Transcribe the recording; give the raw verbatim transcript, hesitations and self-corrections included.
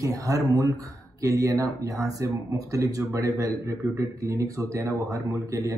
हर मुल्क के लिए ना यहाँ से मुख्तलिफ जो बड़े well reputed clinics होते हैं ना, वो हर मुल्क के लिए।